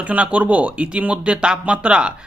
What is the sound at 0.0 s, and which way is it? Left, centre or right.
Speech, right.